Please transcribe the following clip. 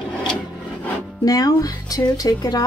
Now to take it off.